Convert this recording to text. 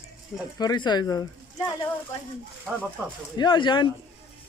Free size هذا. لا لا، ወርቁ አይሆንም። يا جان.